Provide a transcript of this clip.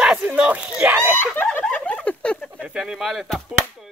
No quiere. Ese animal está a punto de